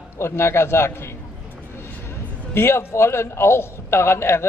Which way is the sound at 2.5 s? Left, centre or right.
Left.